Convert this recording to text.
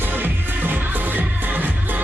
(no speech)